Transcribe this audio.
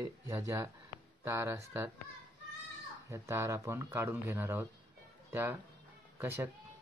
ह्या ज्या तार असतात ह्या तार आपण काढून घेणार आहोत. त्या कशा?